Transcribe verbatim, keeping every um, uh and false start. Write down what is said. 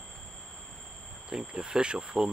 I think the official full